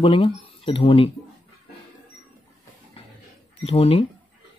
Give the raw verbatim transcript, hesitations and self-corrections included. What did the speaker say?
बोलेंगे? तो धोनी, धोनी।